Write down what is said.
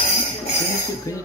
Can you